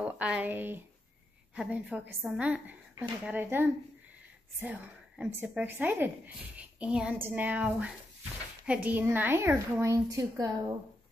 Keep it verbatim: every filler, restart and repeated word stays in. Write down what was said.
I have been focused on that, but I got it done. So I'm super excited. And now Hadid and I are going to go.